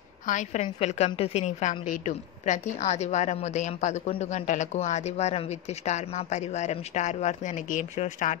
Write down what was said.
Hi friends, welcome to Cine Family 2. ప్రతి ఆదివారం ఉదయం 11 గంటలకు ఆదివారం విత్ స్టార్ మా పరివారం స్టార్ వార్స్ అనే game show start.